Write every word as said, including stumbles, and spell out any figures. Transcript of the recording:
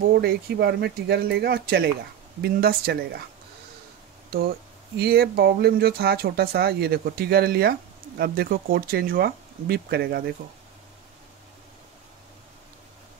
Board एक ही बार में trigger लेगा और चलेगा, बिंदास चलेगा। तो ये प्रॉब्लम जो था छोटा सा, ये देखो ट्रिगर लिया, अब देखो कोड चेंज हुआ, बीप करेगा देखो।